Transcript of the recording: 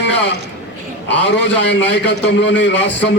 ఆ రోజు ఆయన నాయకత్వంలోని రాష్ట్రంలో.